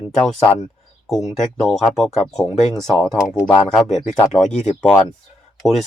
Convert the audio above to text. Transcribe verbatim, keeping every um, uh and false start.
เจ้าซันกรุงเทคโนครับพบกับขงเบ้งสอทองภูบาลครับเวทพิกัด ร้อยยี่สิบ ปอนด์คู่ที่